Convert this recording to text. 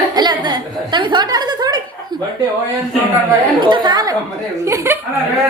એટલે તમે થોટાડો તો થોડીક. બર્થડે હોય એમ તો તો ચાલે. અરે.